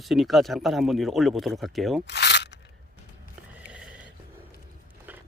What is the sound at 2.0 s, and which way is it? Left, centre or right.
Crunch, left.